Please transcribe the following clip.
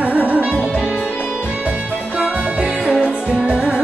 高気圧が。